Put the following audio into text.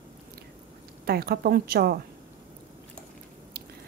Tại khó bông trò.